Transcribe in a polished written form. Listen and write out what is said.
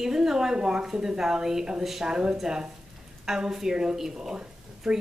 Even though I walk through the valley of the shadow of death, I will fear no evil, for